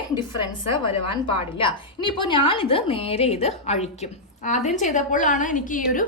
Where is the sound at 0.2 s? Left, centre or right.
Centre.